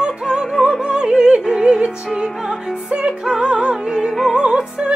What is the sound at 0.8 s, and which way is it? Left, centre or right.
Opera, centre.